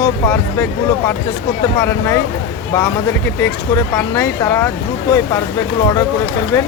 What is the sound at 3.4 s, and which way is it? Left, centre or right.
Speech, centre.